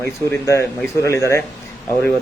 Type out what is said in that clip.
ಮೈಸೂರಲ್ಲಿದ್ದಾರೆ ಅವರು. ಇವತ್ತು.